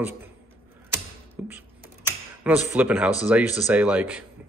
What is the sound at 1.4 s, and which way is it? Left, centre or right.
Computer keyboard, centre.